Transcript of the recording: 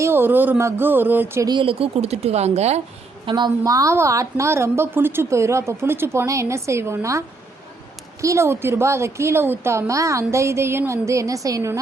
ஒரு ஒரு மக்கு ஒரு ஒரு செடிகளுக்கும் கொடுத்துட்டு வாங்க. நம்ம மாவு ஆட்டினா ரொம்ப புளிச்சு போயிடும். அப்போ புளிச்சு போனால் என்ன செய்வோன்னா கீழே ஊற்றிருப்போம். அதை கீழே ஊற்றாமல் அந்த இதையும் வந்து என்ன செய்யணும்னா.